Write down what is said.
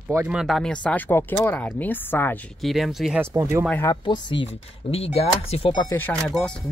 Pode mandar mensagem qualquer horário, mensagem, que iremos lhe responder o mais rápido possível. Ligar, se for para fechar negócio,